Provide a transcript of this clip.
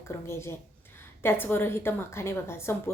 करून घ्यायचे. त्याचबरोबर इथं मखाणे बघा संपूर्ण.